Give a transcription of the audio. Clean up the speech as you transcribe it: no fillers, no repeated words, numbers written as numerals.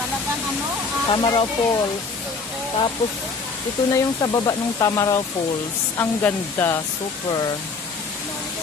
Tamaraw Falls. Tapos, ito na yung sa baba ng Tamaraw Falls. Ang ganda. Super.